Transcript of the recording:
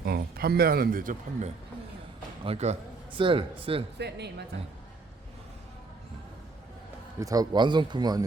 판매하는 데죠, 판매. 아, 그러니까 sell, sell. 네, 맞아요. 이게 다 완성품 아니에요?